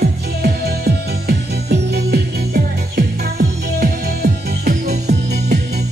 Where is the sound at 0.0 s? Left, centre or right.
Right.